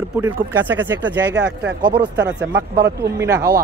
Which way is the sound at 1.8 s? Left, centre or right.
Centre.